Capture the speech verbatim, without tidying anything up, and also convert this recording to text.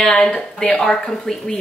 And they are completely